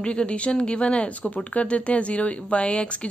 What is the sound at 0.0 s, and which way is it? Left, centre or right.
Speech, left.